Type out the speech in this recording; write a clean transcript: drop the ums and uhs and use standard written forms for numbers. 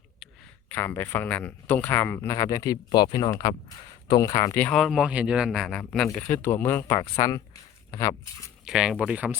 ข้ามไปฝั่งนั้นตรงข้ามนะครับอย่างที่บอกพี่น้องครับ ตรงข้ามที่เรามองเห็นอยู่นั่นนะครับนั่นก็คือตัวเมืองปากซัน นะครับ แขวงบริคำ